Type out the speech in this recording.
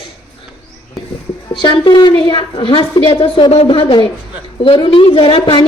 शांत राहणे हा स्त्रियाचा स्वभाव भाग आहे. वरूनही जरा पाणी.